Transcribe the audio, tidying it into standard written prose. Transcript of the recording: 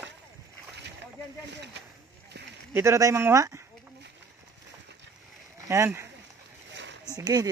Dito na tayo manguha. Yan. Sige.